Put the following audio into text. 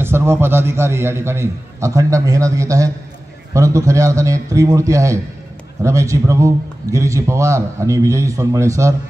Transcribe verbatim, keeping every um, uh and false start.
सर्व पदाधिकारी या ठिकाणी अखंड मेहनत घेत आहेत, परंतु खऱ्या अर्थाने त्रिमूर्ती आहेत रमेशजी प्रभू, गिरीजी पवार आणि विजयजी सोनमळे सर.